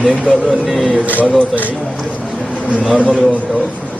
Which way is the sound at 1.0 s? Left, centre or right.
Right.